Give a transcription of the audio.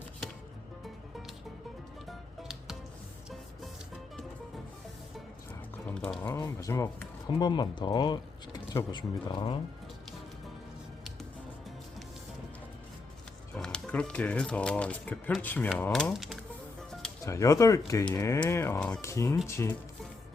자, 그런 다음 마지막 한 번만 더 이렇게 접어줍니다. 자, 그렇게 해서 이렇게 펼치면, 자, 8개의 긴